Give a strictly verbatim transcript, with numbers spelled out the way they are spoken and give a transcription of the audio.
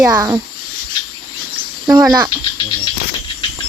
อย่าง นะพ่อนะ